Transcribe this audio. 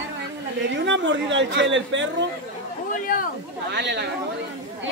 Le dio una mordida al chele el perro. Julio. Dale, la agarró.